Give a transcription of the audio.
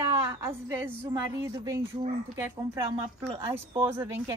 Às vezes o marido vem junto, quer comprar uma planta, a esposa vem, quer